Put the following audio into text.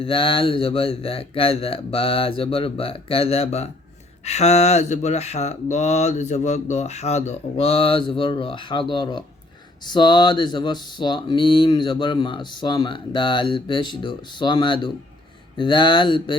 জাল জবর জা কাযা, বা জবর বা কাযাবা, হা জবর হা, ضاد জবর দ হাদ, রা জবর র হাদর, صاد জবর স, মিম জবর মা সমা, দাল পেশ দো সমাদু, জাল।